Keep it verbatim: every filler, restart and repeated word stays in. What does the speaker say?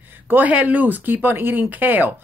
Go ahead, lose. Keep on eating kale.